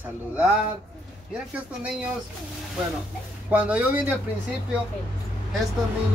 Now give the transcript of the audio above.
Saludar. Miren que estos niños, bueno, cuando yo vine al principio, estos niños.